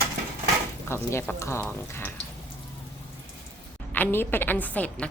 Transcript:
ของยายประคองค่ะ อันนี้เป็นอันเสร็จนะ